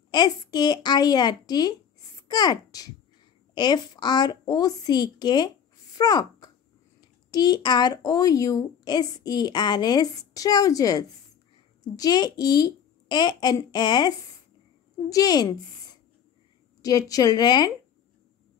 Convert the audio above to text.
SKIRT, skirt. FROCK, frock. TROUSERS, trousers. JEANS, jeans. Dear children,